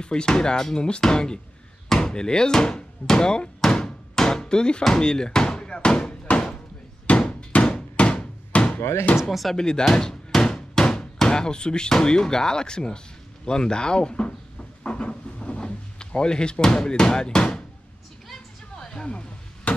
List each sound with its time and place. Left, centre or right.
0.0 s speech: left
1.9 s hammer: centre
4.8 s speech: centre
7.2 s hammer: left
8.5 s a sound: left
9.3 s speech: centre
9.6 s speech: left
9.9 s hammer: centre
13.5 s a sound: left
18.3 s music: centre
19.0 s chop: left